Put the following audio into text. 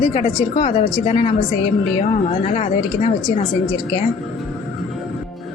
கிடச்சிருக்கோ அதை வச்சு தானே நம்ம செய்ய முடியும். அதனால் அது வரைக்கும் தான் வச்சு நான் செஞ்சுருக்கேன்.